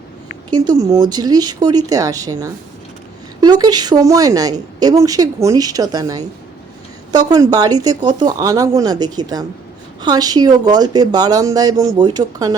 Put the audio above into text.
কিন্তু মজলিস করিতে আসে না। লোকের সময় নাই এবং সে ঘনিষ্ঠতা নাই। তখন বাড়িতে কত আনাগোনা দেখিতাম, হাসি ও গল্পে বারান্দা এবং বৈঠকখানা।